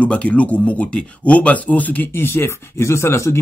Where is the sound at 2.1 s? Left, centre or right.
Left.